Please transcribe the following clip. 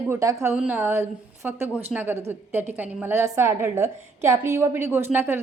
गोटा खाऊन फक्त घोषणा करत होती. त्या ठिकाणी मला असं आढळलं की आपली युवा पिढी घोषणा.